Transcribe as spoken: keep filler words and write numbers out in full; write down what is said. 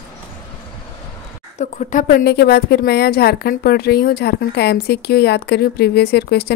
तो खोरठा पढ़ने के बाद फिर मैं यहाँ झारखंड पढ़ रही हूँ। झारखंड का M C Q याद कर रही हूँ, previous year question.